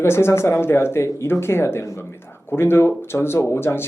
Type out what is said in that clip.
우리가 세상 사람을 대할 때 이렇게 해야 되는 겁니다. 고린도전서 5장.